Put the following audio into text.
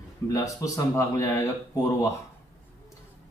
बिलासपुर संभाग में जाएगा कोरबा।